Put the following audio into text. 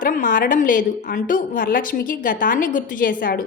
మారడం లేదు అంటూ వరలక్ష్మికి గతాన్ని గుర్తు చేశాడు.